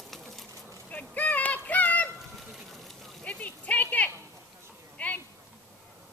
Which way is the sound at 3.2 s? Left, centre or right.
Centre.